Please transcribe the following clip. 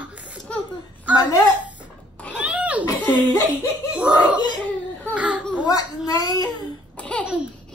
My lip. What name?